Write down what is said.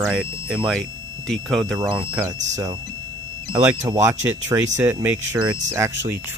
Right, it might decode the wrong cuts. So I like to watch it, trace it, make sure it's actually